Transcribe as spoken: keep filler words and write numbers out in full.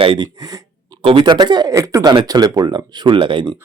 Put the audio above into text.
লাগাইনি, কবিতাটাকে একটু গানের ছলে পড়লাম, সুর লাগাইনি।